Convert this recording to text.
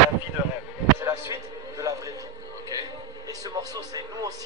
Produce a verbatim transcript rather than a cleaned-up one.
La vie de rêve. C'est la suite de la vraie vie. Ok. Et ce morceau, c'est nous aussi.